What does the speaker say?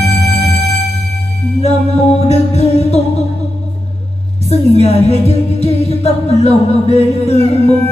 Nam mô Đức Thế Tôn. Xin Ngài hãy dân tri cho tấm lòng đệ tử một.